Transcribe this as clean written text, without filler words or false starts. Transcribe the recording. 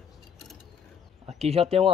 Aqui já tem uma